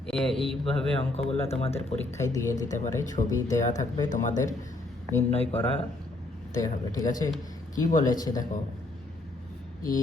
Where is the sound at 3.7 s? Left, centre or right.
Left.